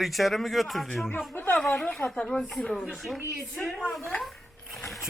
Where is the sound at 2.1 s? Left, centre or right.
Centre.